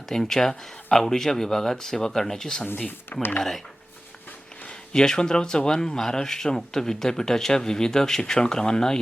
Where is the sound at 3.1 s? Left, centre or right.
Left.